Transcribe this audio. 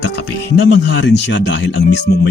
Kakape. Namangha rin siya dahil ang mismong